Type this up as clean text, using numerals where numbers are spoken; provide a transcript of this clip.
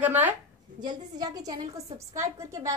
करना है? जल्दी से जाके चैनल को सब्सक्राइब करके बेल।